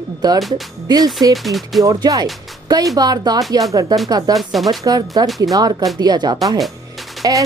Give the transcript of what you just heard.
दर्द दिल से पीठ की ओर जाए। कई बार दांत या गर्दन का दर्द समझकर दरकिनार कर दिया जाता है।